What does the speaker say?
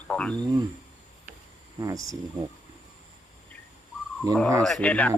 ผม 546เน้น50